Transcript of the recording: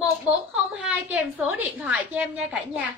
1402 kèm số điện thoại cho em nha cả nhà.